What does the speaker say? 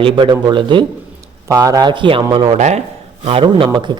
வழிபடும் பொழுது வாராகி அம்மனோட அருள் நமக்கு.